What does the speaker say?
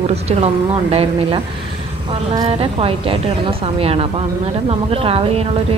ടൂറിസ്റ്റുകളൊന്നും ഉണ്ടായിരുന്നില്ല. വളരെ ക്വയറ്റായിട്ട് കിടന്ന സമയമാണ്. അപ്പോൾ അന്നേരം നമുക്ക് ട്രാവൽ ചെയ്യാനുള്ളൊരു